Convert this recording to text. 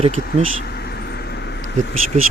Gitmiş. 75.